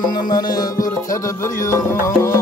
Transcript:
Nimani o'rtada bir yo'q.